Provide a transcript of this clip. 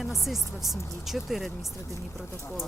Насильства в сім'ї – 4 адміністративні протоколи.